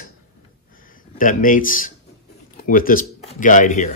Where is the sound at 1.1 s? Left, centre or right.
Left.